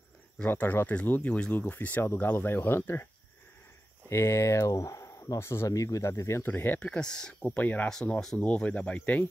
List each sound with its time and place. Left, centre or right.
0.5 s speech: left
4.1 s speech: left
6.4 s speech: left; by 7.3 s centre
7.4 s speech: left
7.9 s speech: centre